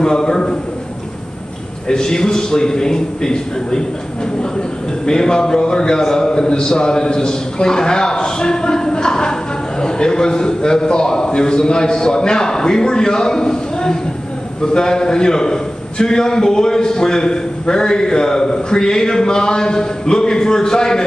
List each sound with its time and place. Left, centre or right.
0.0 s a sound: left
1.9 s a man's voice: left
5.0 s a man's voice: left